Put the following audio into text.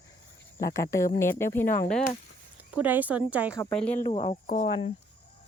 แล้วก็เติมเน็ตเด้อพี่น้องเด้อ ผู้ใดสนใจเข้าไปเรียนรู้เอาก่อน